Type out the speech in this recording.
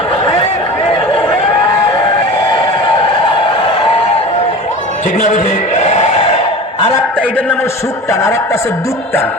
ঠিক না বুঝে? আর একটা, এটার নাম হল সুখ টান, আর একটা আছে দুঃখ টান।